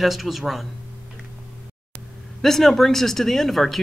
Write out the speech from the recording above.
Test was run. This now brings us to the end of our